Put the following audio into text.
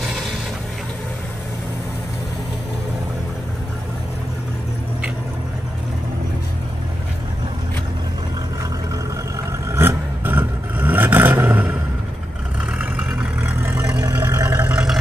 (no speech)